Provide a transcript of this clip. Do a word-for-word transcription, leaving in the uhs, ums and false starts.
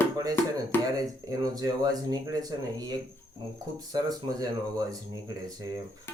પડે છે ને ત્યારે જ એનો જે અવાજ નીકળે છે ને એ એક ખૂબ સરસ મજાનો અવાજ નીકળે છે એમ.